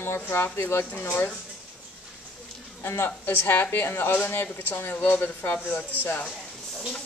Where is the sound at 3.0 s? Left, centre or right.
Left.